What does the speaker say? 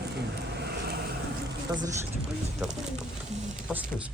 Разрешите пройти? Так, постой.